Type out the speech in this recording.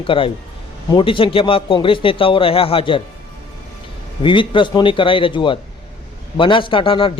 કરાયું. મોટી સંખ્યામાં કોંગ્રેસ નેતાઓ રહ્યા હાજર. વિવિધ પ્રશ્નોની કરાઈ રજૂઆત. બનાસકાંઠાના.